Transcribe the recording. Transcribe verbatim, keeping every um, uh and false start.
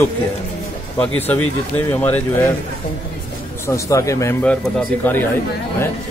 किया है। बाकी सभी जितने भी हमारे जो है संस्था के मेंबर पदाधिकारी आए हैं।